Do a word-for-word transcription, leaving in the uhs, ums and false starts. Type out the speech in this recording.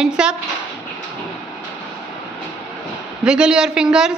Hands up. Wiggle your fingers.